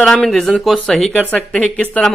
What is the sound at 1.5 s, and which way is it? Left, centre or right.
Speech, left.